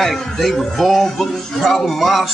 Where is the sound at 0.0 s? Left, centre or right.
Centre.